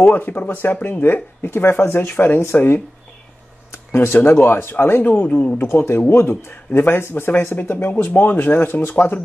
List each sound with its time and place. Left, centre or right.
0.1 s speech: left
7.7 s speech: left